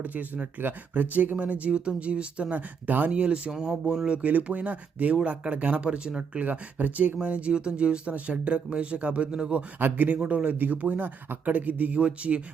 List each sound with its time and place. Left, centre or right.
0.0 s speech: right
3.5 s speech: centre
4.2 s speech: right
9.8 s speech: right